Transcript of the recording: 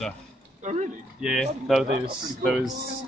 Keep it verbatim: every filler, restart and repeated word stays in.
Oh, really? Yeah, that was, that was.